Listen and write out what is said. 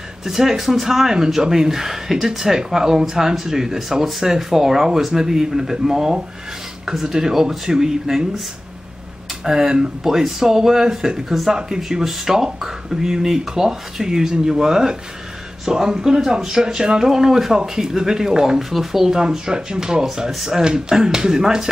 To take some time, and I mean, it did take quite a long time to do this. I would say 4 hours, maybe even a bit more, because I did it over 2 evenings. But it's so worth it because that gives you a stock of unique cloth to use in your work. So I'm going to damp stretch it, and I don't know if I'll keep the video on for the full damp stretching process, because it might